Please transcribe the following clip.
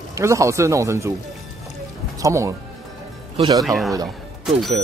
那是好吃的那种珍珠，超猛的，喝起来是台湾的味道，贵5倍。